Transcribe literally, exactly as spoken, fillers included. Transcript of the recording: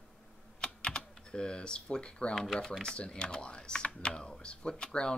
Is flick ground referenced in analyze? No. Is flick ground